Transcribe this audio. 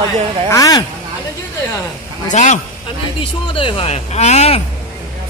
À. Anh ở dưới đây hả? Làm sao? Anh đi xuống ở đây hả? À.